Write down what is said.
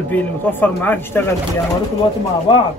بيه، اللي متوفر معاك اشتغل بيه. هنوريكم دلوقتي مع بعض.